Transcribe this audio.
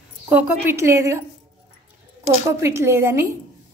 Cocopeat లేదని.